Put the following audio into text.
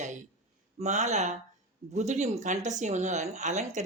మాల బుధుడి కంఠసీమను అలంకరించింది.